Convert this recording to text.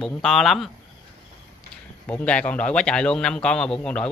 Bụng to lắm. Bụng kìa còn đội quá trời luôn, 5 con mà bụng còn đội.